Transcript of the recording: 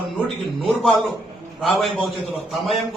100కి 100 రూపాయలు రాబోయే భవిష్యత్తులో సమయం.